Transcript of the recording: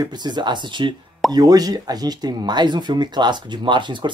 Precisa assistir. E hoje a gente tem mais um filme clássico de Martin Scorsese.